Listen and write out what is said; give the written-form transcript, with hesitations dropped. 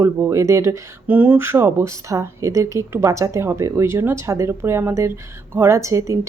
বলবো, এদের মুমূর্ষু অবস্থা, এদেরকে একটু বাঁচাতে হবে। ওই জন্য ছাদের উপরে আমাদের ঘর আছে, তিনটে।